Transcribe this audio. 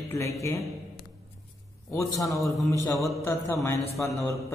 એટલે કે ઓછાનો વર્ગ હંમેશા વત્તા થાય, -5નો વર્ગ.